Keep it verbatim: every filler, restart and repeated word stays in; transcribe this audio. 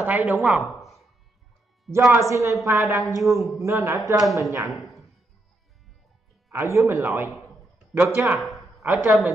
Thấy đúng không? Do sin alpha đang dương nên ở trên mình nhận, ở dưới mình loại, được chưa? Ở trên mình.